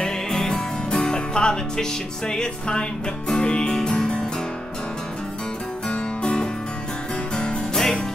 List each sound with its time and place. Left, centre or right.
0.0 s music: centre
5.9 s music: centre